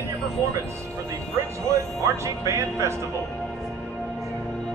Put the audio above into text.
Your performance for the Friendswood Marching Band Festival.